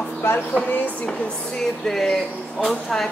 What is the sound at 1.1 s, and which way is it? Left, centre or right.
Speech, centre.